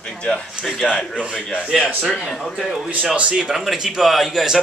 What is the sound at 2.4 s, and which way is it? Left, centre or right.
A man's voice, centre.